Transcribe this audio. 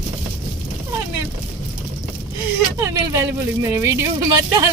अनिल पहले बोले मेरे वीडियो में मत डाल।